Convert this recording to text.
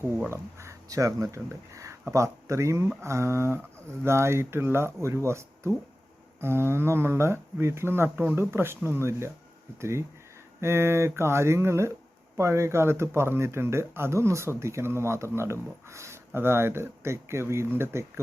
കൂവളം ചേർന്നിട്ടുണ്ട്. അപ്പോൾ അത്രയും ഇതായിട്ടുള്ള ഒരു വസ്തു നമ്മളുടെ വീട്ടിൽ നട്ടുകൊണ്ട് പ്രശ്നമൊന്നുമില്ല. ഇത്തിരി കാര്യങ്ങൾ പഴയ കാലത്ത് പറഞ്ഞിട്ടുണ്ട്, അതൊന്ന് ശ്രദ്ധിക്കണമെന്ന് മാത്രം നടുമ്പോൾ. അതായത് തെക്ക്, വീടിന്റെ തെക്ക്.